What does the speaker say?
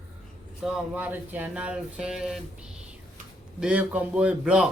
તો અમારી ચેનલ છે દેવ કંબોઈ બ્લોગ.